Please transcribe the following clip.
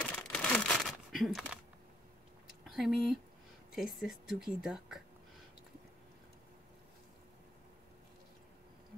Let me taste this Dookie Duck.